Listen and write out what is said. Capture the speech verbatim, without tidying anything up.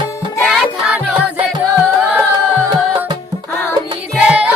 দেখানো যেত। আমি যে।